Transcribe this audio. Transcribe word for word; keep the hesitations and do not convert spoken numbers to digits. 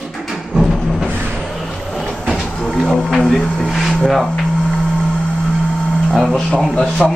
Door die open en dicht ging. Ja. Ja, dat was stand, dat is.